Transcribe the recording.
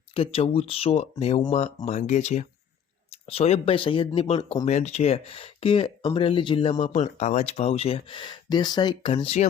કે 1490માં માંગે છે. શોએબભાઈ સૈયદની પણ કોમેન્ટ છે કે અમરેલી જિલ્લામાં પણ આવા જ ભાવ છે. દેસાઈ ઘનશ્યામ.